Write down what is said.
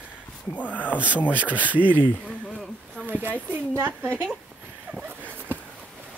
Wow, so much graffiti. Oh my god, I see nothing.